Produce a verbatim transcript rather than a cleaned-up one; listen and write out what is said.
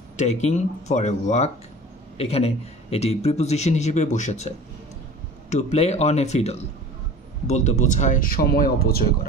Taking for a walk, এখানে এটি preposition হিসেবে বসেছে। To play on a fiddle বলতে বোঝায় সময় অপচয় করা।